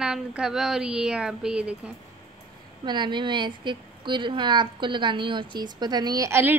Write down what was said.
नाम लिखा हुआ है। और ये यहाँ पे ये देखें, बना भी मैं इसके कोई आपको लगानी और चीज़ पता नहीं है।